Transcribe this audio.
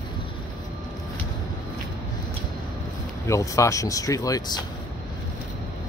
The old-fashioned streetlights.